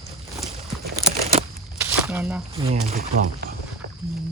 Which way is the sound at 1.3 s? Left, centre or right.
Centre.